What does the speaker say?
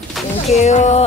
Thank you.